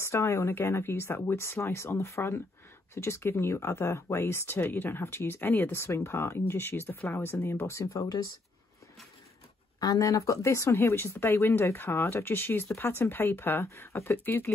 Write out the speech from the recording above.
Style, and again I've used that wood slice on the front. So just giving you other ways to, you don't have to use any of the swing part, you can just use the flowers and the embossing folders. And then I've got this one here, which is the bay window card. I've just used the pattern paper. I put googly